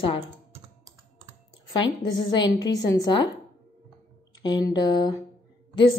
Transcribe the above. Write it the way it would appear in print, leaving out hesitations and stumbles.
Fine, this is the entry sensor, and this